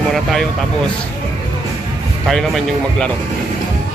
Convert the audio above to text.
Muna tayo, tapos tayo naman yung maglaro.